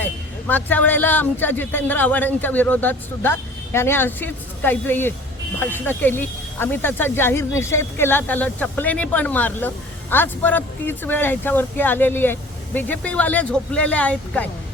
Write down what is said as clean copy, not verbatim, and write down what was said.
मागच्या वेळेला आमच्या जितेंद्र आव्हाडांच्या विरोधात सुद्धा याने अशीच काहीतरी भाषणं केली. आम्ही त्याचा जाहीर निषेध केला, त्याला चपलेने पण मारलं. आज परत तीच वेळ ह्याच्यावरती आलेली आहे. बीजेपीवाले झोपलेले आहेत काय?